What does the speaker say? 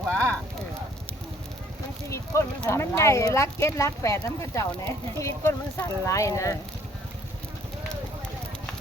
ว่า มันชีวิตคนมันสั่น มันได้รักเจ็ดรักแปดน้ำพระเจ้าเนี่ย ชีวิตคนมันสั่นหลายนะ